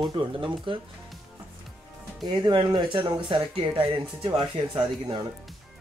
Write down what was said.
ഉണ്ട്. നമുക്ക് ഏത് വേണമെന്ന് വെച്ചാൽ നമുക്ക് സെലക്ട് ചെയ്തിട്ട് അതിനനുസരിച്ച് വാഷ് ചെയ്യാൻ സാധിക്കുന്നതാണ്.